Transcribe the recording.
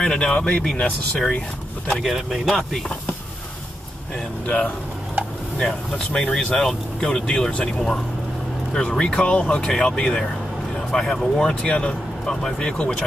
Granted, now it may be necessary, but then again, it may not be. And yeah, that's the main reason I don't go to dealers anymore. If there's a recall, okay, I'll be there. You know, if I have a warranty on my vehicle, which I